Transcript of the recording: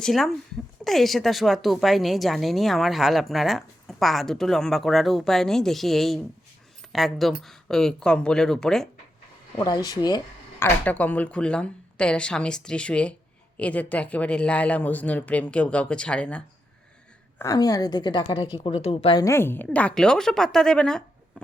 ছিলাম, তাই এসে তা শোয়ার তো উপায় নেই, জানেনই আমার হাল আপনারা। পা দুটো লম্বা করারও উপায় নেই। দেখি এই একদম ওই কম্বলের উপরে ওরাই শুয়ে, আর একটা কম্বল খুললাম, তাই এরা স্বামী স্ত্রী শুয়ে। এদের তো একেবারে লায়লা মজনুর প্রেম, কেউ কাউকে ছাড়ে না। আমি আর এদেরকে ডাকাডাকি করে তো উপায় নেই, ডাকলেও অবশ্য পাত্তা দেবে না।